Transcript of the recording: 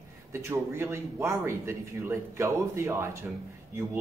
That you're really worried that if you let go of the item, you will